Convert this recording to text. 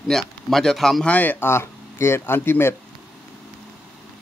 เนี่ยมันจะทำให้เกรด ultimate.